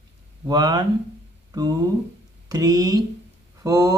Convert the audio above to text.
1 2 3 4।